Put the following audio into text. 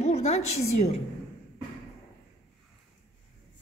Buradan çiziyorum.